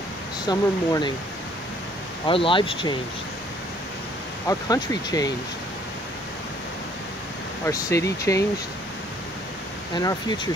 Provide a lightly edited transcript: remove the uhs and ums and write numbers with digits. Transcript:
Summer morning, our lives changed, our country changed, our city changed, and our future.